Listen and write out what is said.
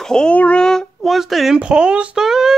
Cora was the imposter?